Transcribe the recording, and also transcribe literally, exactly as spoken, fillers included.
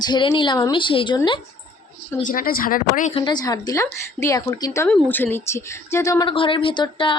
ঝেড়ে নিলাম আমি, সেই জন্যে বিছানাটা ঝাড়ার পরে এখানটা ঝাড় দিলাম, দিয়ে এখন কিন্তু আমি মুছে নিচ্ছি। যেহেতু আমার ঘরের ভেতরটা।